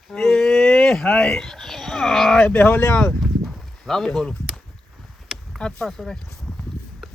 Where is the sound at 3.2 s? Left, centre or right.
Centre.